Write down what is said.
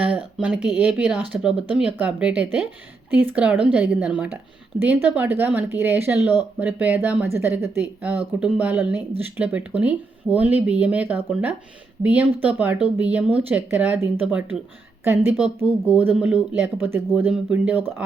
మనకి ఏపీ రాష్ట్ర ప్రభుత్వం యొక్క అప్డేట్ అయితే తీసుకురావడం జరిగిందనమాట. దీంతో పాటుగా మనకి రేషన్లో మరి పేద మధ్యతరగతి కుటుంబాలని దృష్టిలో పెట్టుకుని ఓన్లీ బియ్యమే కాకుండా బియ్యంతో పాటు బియ్యము, చక్కెర, దీంతోపాటు కందిపప్పు, గోధుమలు, లేకపోతే గోధుమ పిండి ఒక